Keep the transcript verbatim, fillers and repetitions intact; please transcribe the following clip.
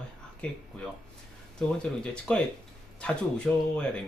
하겠고요. 두 번째로 이제 치과에 자주 오셔야 됩니다.